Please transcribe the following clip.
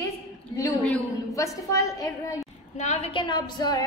Blue. First of all, now we can observe.